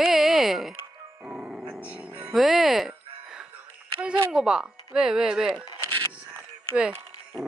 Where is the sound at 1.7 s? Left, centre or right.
Centre.